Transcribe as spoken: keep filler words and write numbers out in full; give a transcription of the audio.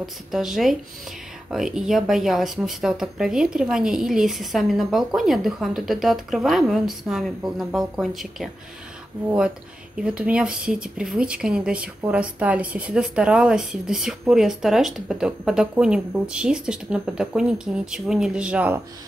Вот с этажей. И я боялась. Мы всегда вот так проветривание, или если сами на балконе отдыхаем, то тогда открываем, и он с нами был на балкончике. Вот. И вот у меня все эти привычки, они до сих пор остались. Я всегда старалась, и до сих пор я стараюсь, чтобы подоконник был чистый, чтобы на подоконнике ничего не лежало.